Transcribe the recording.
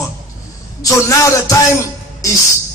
So now the time is